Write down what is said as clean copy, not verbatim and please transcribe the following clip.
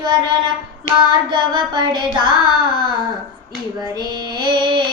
ಮಾರ್ಗವ ಪಡೆದ ಇವರೇ.